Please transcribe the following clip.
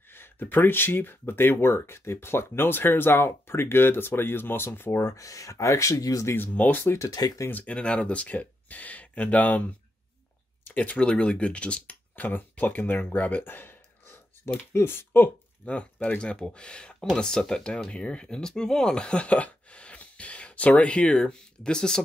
They're pretty cheap, but they work. They pluck nose hairs out pretty good. That's what I use most of them for. I actually use these mostly to take things in and out of this kit. And it's really, really good to just kind of pluck in there and grab it. Like this. Oh, no, bad example. I'm going to set that down here and just move on. So right here, this is something.